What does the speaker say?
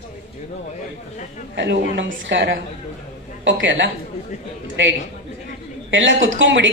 Hello, ನಮಸ್ಕಾರ. Okay ಅಲ್ಲ, ready? ಎಲ್ಲ ಕುತ್ಕೊಂಡ್ಬಿಡಿ.